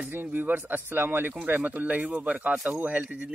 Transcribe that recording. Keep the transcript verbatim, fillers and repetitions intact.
नाज़रीन व्यूअर्स, अस्सलाम वालेकुम रहमतुल्लाहि व बरकातहू। हेल्थ।